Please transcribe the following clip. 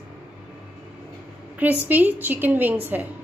Crispy chicken wings है।